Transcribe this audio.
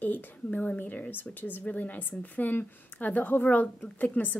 8 millimeters, which is really nice and thin. The overall thickness of